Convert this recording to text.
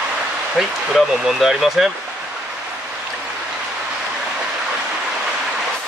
はい、裏も問題ありません。